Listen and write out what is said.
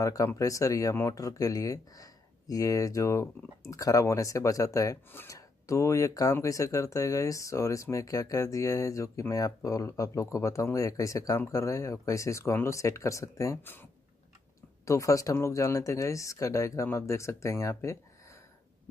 हमारा कंप्रेसर या मोटर के लिए ये जो ख़राब होने से बचाता है। तो ये काम कैसे करता है गाइस और इसमें क्या क्या दिया है जो कि मैं आप लोग को बताऊंगा ये कैसे काम कर रहा है और कैसे इसको हम लोग सेट कर सकते हैं। तो फर्स्ट हम लोग जान लेते हैं गाइस, इसका डायग्राम आप देख सकते हैं यहाँ पे।